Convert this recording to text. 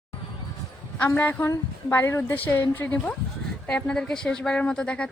আমরা এখন বাড়ির উদ্দেশ্যে এন্ট্রি নিব, তাই আপনাদেরকে শেষবারের মতো দেখাচ্ছি।